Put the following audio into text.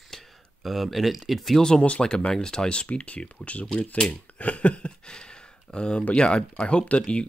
And it feels almost like a magnetized speedcube, which is a weird thing. But yeah, I hope that you